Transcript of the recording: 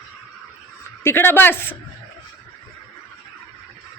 तिकडं बस.